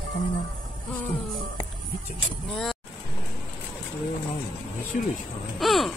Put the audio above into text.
高めな人もめっちゃいいよね。これは何？ 2種類しかない。うん。